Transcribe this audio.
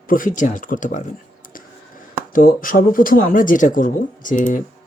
Profit generate করতে পারবেন। তো সর্বপ্রথম আমরা যেটা করব যে